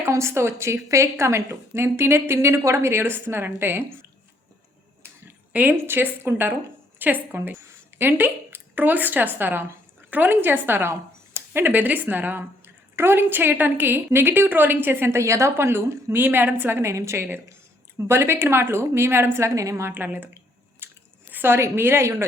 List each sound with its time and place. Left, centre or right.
0.0 s a woman's voice: right
5.7 s a woman's voice: right
19.9 s a woman's voice: right
20.7 s chewing: right